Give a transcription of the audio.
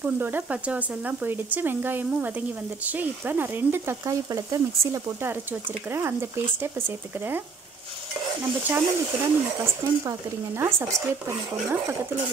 பூண்டோட பச்சை வாசல்லாம் போயிடுச்சு, வெங்காயமும் வதங்கி வந்துடுச்சு. இப்போ நான் 2 தக்காளி பழத்தை மிக்சியில் போட்டு அரைச்சி வச்சுருக்கிறேன். அந்த பேஸ்ட்டை இப்போ சேர்த்துக்கிறேன். நம்ம சேனல் இப்போ தான் நீங்கள் ஃபஸ்ட் டைம் பார்க்குறீங்கன்னா சப்ஸ்கிரைப் பண்ணிக்கோங்க. பக்கத்தில்.